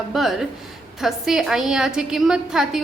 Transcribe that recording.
બરાબર થશે અહીંયા જે કિંમત થતી.